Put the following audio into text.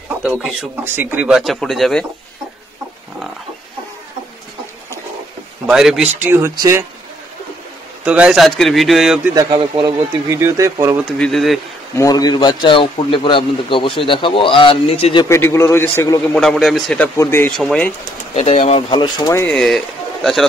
তবে কি শীঘ্রই বাচ্চা ফুটে যাবে। বাইরে বৃষ্টি হচ্ছে। তো গাইস আজকের ভিডিও এই অবধি, দেখাবে পরবর্তী ভিডিওতে। পরবর্তী ভিডিওতে মুরগির বাচ্চা ফুটলে পরে আপনাদেরকে অবশ্যই দেখাবো। আর নিচে যে পেটিগুলো রয়েছে সেগুলোকে মোটামুটি আমি সেট আপ করে দিই এই সময়ে, এটাই আমার ভালো সময়। তাছাড়া।